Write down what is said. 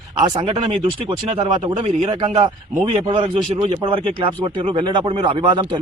ఆ సంఘటన మీ దృష్టికి వచ్చిన తర్వాత కూడా మీరు ఈ రకంగా మూవీ ఎప్పటి వరకు చూసిర్రు, ఎప్పటి వరకు క్లాప్స్ కొట్టిర్రు, వెళ్ళేటప్పుడు మీరు అభివాదం.